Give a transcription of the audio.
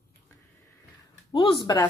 Os